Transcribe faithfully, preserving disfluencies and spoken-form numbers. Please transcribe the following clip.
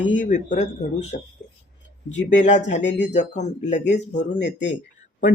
काहीही विपरीत घडू शकते. जिभेला झालेली जखम लगेच भरून येते, पण.